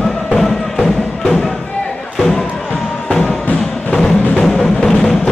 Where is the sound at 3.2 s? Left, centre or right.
Left.